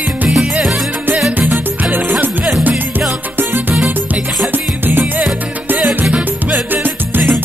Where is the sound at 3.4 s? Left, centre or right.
Right.